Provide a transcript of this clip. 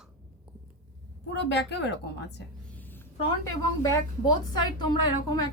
পুরো ব্যাকেও এরকম আছে, ফ্রন্ট এবং back both side তোমরা এরকম।